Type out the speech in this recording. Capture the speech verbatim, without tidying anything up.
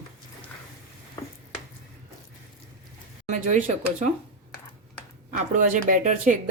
તમે જોઈ શકો છો, આપણું આ જે બેટર છે એકદમ.